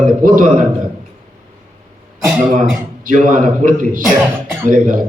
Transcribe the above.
ಪೋತು ಅಂದಂಟ ನಮ್ಮ ಜೀವಮಾನ ಪೂರ್ತಿ ಮೆರೆಗದಾಲ.